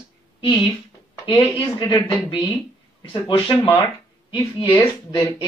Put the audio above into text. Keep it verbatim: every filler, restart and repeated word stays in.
If A is greater than B, it's a question mark. If yes, then